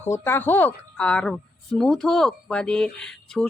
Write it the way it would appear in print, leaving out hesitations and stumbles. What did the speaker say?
হোতা হোক আর স্মুথ হোক, মানে।